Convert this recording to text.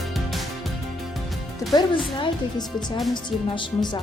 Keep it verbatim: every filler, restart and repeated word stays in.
Тепер ви знаєте, які спеціальності є в нашому закладі.